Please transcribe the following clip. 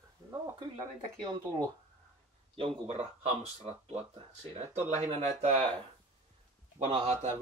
No kyllä niitäkin on tullut jonkun verran hamstrattua, että siinä nyt on lähinnä näitä vanhaa.